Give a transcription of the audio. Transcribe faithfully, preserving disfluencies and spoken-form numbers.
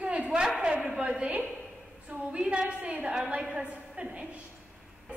Good work, everybody. So will we now say that our Leica's finished?